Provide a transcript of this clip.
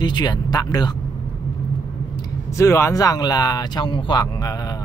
Di chuyển tạm được. Dự đoán rằng là trong khoảng